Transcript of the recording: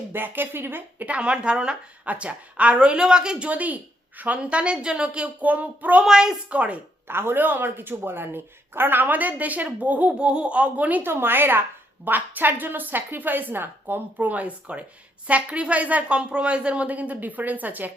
ব্যাকে ফিরবে, এটা আমার ধারণা। আচ্ছা, আর রইল বাকি, যদি সন্তানের জন্য কেউ কম্প্রোমাইজ করে তাহলেও আমার কিছু বলার নেই, কারণ আমাদের দেশের বহু বহু অগণিত মায়েরা বাচ্চার জন্য স্যাক্রিফাইস না, কম্প্রোমাইজ করে। স্যাক্রিফাইস আর কম্প্রোমাইজের মধ্যে কিন্তু ডিফারেন্স আছে।